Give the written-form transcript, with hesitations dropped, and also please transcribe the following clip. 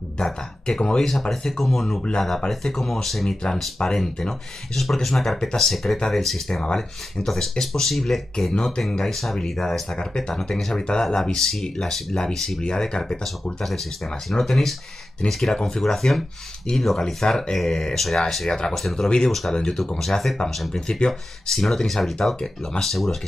Data, que como veis aparece como nublada, aparece como semitransparente, ¿no? Eso es porque es una carpeta secreta del sistema, ¿vale? Entonces, es posible que no tengáis habilitada esta carpeta, no tengáis habilitada la visibilidad de carpetas ocultas del sistema. Si no lo tenéis, tenéis que ir a configuración y localizar, eso ya sería otra cuestión de otro vídeo, buscadlo en YouTube cómo se hace. Vamos, en principio, si no lo tenéis habilitado, que lo más seguro es que